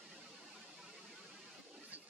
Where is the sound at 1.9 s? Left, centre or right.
Right.